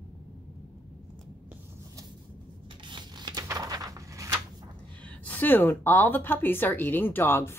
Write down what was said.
Soon, all the puppies are eating dog